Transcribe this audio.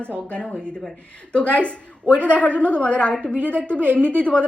অজ্ঞানও হয়ে যেতে পারে। তো গাইস, ওইটা দেখার জন্য তোমাদের আরেকটা ভিডিও দেখতে হবে। এমনিতেই তোমাদের।